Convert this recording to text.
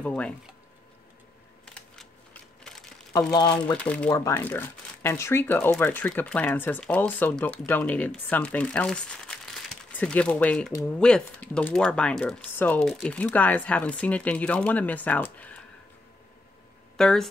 Giveaway along with the War Binder. And Trika over at Trika Plans has also donated something else to give away with the War Binder. So if you guys haven't seen it, then you don't want to miss out. Thursday.